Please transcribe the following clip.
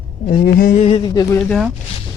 এদিক দিয়ে ঘুরে দেখা।